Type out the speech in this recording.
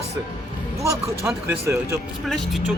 누가 저한테 그랬어요. 저 스플래시 뒤쪽.